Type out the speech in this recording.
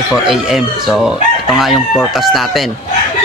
4 a.m. So ito nga yung forecast natin.